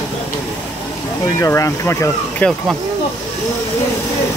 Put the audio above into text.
We can go around. Come on, Caleb. Caleb, come on.